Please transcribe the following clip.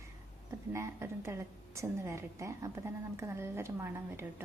അപ്പോൾ തന്നെ ഒരു തിളച്ചൊന്ന് വരട്ടെ. അപ്പോൾ തന്നെ നമുക്ക് നല്ലൊരു മണം വരും കേട്ടോ.